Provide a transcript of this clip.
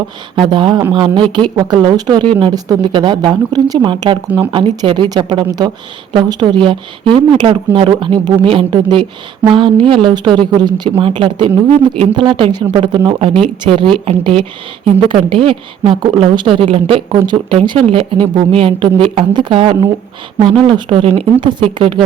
అదా, మా అన్నయ్యకి ఒక లవ్ స్టోరీ నడుస్తుంది కదా, దాని గురించి మాట్లాడుకున్నాం అని చెర్రీ చెప్పడంతో, లవ్ స్టోరీయా, ఏం మాట్లాడుకున్నారు అని భూమి అంటుంది. మా అన్నయ్య లవ్ స్టోరీ గురించి మాట్లాడితే నువ్వెందుకు ఇంతలా టెన్షన్ పడుతున్నావు అని చెర్రీ అంటే, ఎందుకంటే నాకు లవ్ స్టోరీలు అంటే కొంచెం టెన్షన్లే అని భూమి అంటుంది. అందుక నువ్వు మన లవ్ స్టోరీని ఇంత సీక్రెట్గా